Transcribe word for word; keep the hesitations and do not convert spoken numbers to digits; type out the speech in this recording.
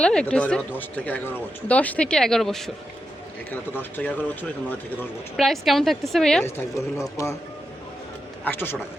এটা হচ্ছে দশ থেকে এগারো বছর। দশ থেকে এগারো বছর। এখানে তো দশ থেকে এগারো বছর, এখানে নয় থেকে দশ বছর। প্রাইস কেমন থাকতেছে ভাইয়া? প্রাইস থাকবে হলো আপা আটশো টাকা।